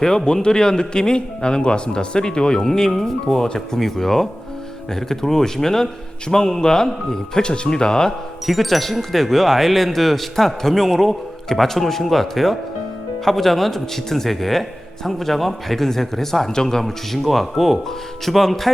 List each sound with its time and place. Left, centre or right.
0.4 s a man's voice: centre
8.4 s a man's voice: centre